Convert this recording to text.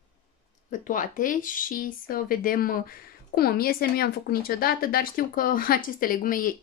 toate și să vedem cum îmi iese. Nu i-am făcut niciodată, dar știu că aceste legume e